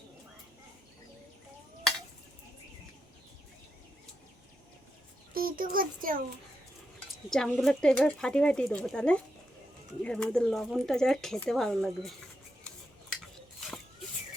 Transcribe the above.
জামগুলো একটু এবার ফাটিয়ে ফাটিয়ে দেবো, তাহলে এর মধ্যে লবণটা যা খেতে ভালো লাগবে।